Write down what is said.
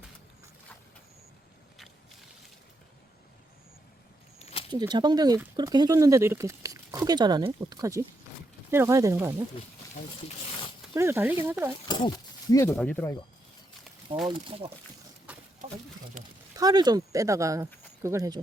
진짜 자방병이 그렇게 해줬는데도 이렇게 크게 자라네? 어떡하지? 내려가야 되는 거 아니야? 그래도 달리긴 하더라. 위에도 달리더라, 이거. 아, 이 파가 이렇게 달려. 파를 좀 빼다가 그걸 해줘.